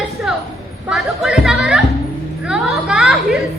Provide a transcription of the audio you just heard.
ಬದುಕುಳಿದವರು ರೋಗ.